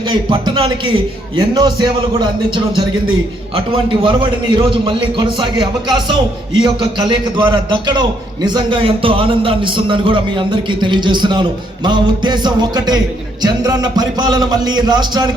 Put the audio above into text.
ఈ పట్టణానికి ఎన్నో సేవలు కూడా అందించడం జరిగింది. అటువంటి ఒరవడిని ఈ రోజు మళ్ళీ కొనసాగే అవకాశం ఈ యొక్క కలయిక ద్వారా దక్కడం నిజంగా ఎంతో ఆనందాన్ని ఇస్తుందని కూడా మీ అందరికీ తెలియజేస్తున్నాను. మా ఉద్దేశం ఒక్కటే, చంద్రన్న పరిపాలన మళ్ళీ రాష్ట్రానికి.